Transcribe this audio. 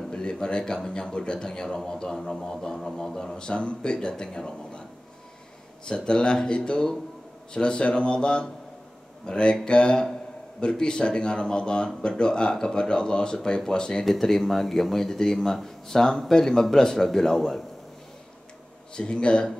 Mereka menyambut datangnya Ramadan, Ramadan, Ramadan, sampai datangnya Ramadan. Setelah itu selesai Ramadan, mereka berpisah dengan Ramadan, berdoa kepada Allah supaya puasanya diterima, qiyamnya diterima, sampai 15 Rabiul Awal. Sehingga